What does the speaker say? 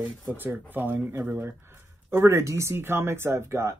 Books are falling everywhere. Over to DC Comics, I've got